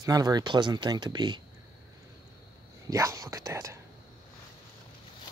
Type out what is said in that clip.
It's not a very pleasant thing to be. Yeah, look at that.